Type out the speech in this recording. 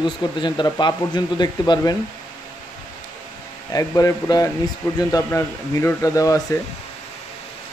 Use করতে চান তারা পা পর্যন্ত দেখতে পারবেন। একবারে পুরো নিচ পর্যন্ত আপনার মিররটা দেওয়া আছে।